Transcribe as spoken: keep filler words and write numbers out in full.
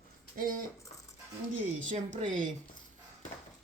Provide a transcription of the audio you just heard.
Eh, hindi, siyempre.